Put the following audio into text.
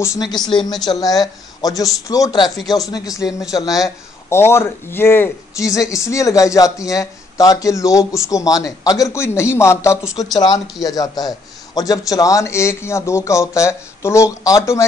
उसने किस लेन में चलना है और जो स्लो ट्रैफिक है उसने किस लेन में चलना है। और ये चीज़ें इसलिए लगाई जाती हैं ताकि लोग उसको मानें। अगर कोई नहीं मानता तो उसको चलान किया जाता है और जब चलान एक या दो का होता है तो लोग ऑटोमेटिक।